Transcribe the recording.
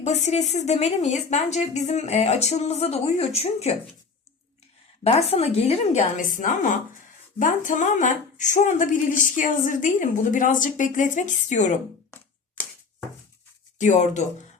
Basiretsiz demeli miyiz? Bence bizim açılımıza da uyuyor çünkü ben sana gelirim gelmesine ama ben tamamen şu anda bir ilişkiye hazır değilim. Bunu birazcık bekletmek istiyorum diyordu.